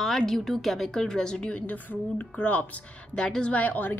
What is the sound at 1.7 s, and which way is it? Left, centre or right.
Speech, left.